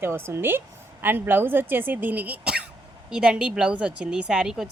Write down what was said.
వస్తుంది. And blouse వచ్చేసి దీనికి ఇదండి, బ్లౌజ్ వచ్చింది ఈ శారీకి.